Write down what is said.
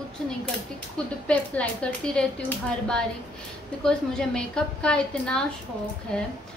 कुछ नहीं करती, खुद पे अप्लाई करती रहती हूँ हर बारी, because मुझे मेकअप का इतना शौक है।